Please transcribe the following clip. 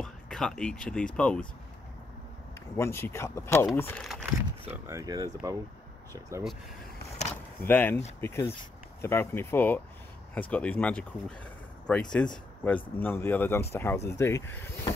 Cut each of these poles. Once you cut the poles, so there you go, there's the bubble, show it's level. Then, because the balcony fort has got these magical braces, whereas none of the other Dunster houses do,